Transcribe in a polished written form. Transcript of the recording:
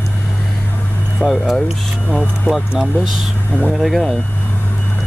Photos of plug numbers and where they go.